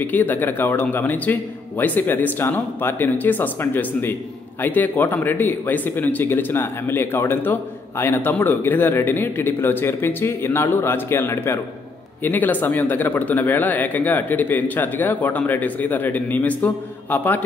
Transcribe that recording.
దగ్గర కావడం గమనించి వైసీపీ అధిష్టానం పార్టీ నుంచి సస్పెండ్ చేసింది. అయితే కోటంరెడ్డి వైసీపీ నుంచి గెలిచిన ఎమ్మెల్యే కావడంతో ఆయన తమ్ముడు గిరిధర్ రెడ్డిని టీడీపీలో చేర్పించి ఇన్నాళ్లు రాజకీయాలు నడిపారు. ఎన్నికల సమయం దగ్గర పడుతున్న వేళ ఏకంగా టీడీపీ ఇన్ఛార్జిగా కోటంరెడ్డి శ్రీధర్ రెడ్డిని నియమిస్తూ ఆ పార్టీ